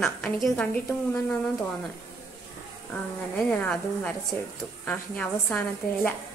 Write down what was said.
എനിക്കത് കണ്ടിട്ട് മൂന്നെണ്ണമെന്ന് തോന്നണം. അങ്ങനെ ഞാൻ അതും വരച്ചെടുത്തു. ഇനി അവസാനത്തെ ഇല.